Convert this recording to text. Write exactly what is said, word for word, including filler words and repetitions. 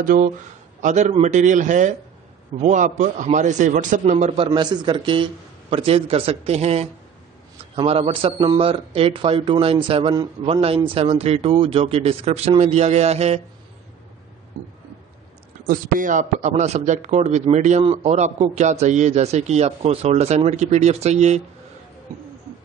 जो other material है वो आप हमारे से व्हाट्सएप नंबर पर मैसेज करके परचेज कर सकते हैं। हमारा WhatsApp number eight five two nine seven one nine seven three two जो कि डिस्क्रिप्शन में दिया गया है, उस पर आप अपना subject code with medium और आपको क्या चाहिए, जैसे कि आपको सोल्ड असाइनमेंट की पीडीएफ चाहिए।